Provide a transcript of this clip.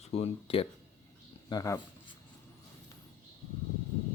07 นะครับ